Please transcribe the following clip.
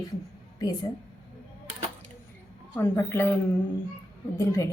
Piece, ಒಂದು ಬಟ್ಲು ಉದ್ದಿನಬೇಳೆ.